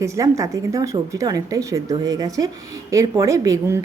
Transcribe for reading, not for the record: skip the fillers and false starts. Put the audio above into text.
রেখেছিলাম, তাতে কিন্তু আমার সবজিটা অনেকটাই সেদ্ধ হয়ে গেছে। এরপরে বেগুন।